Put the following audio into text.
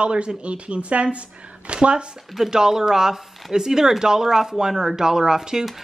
$18 plus the dollar off. It's either $1 off one or $1 off two.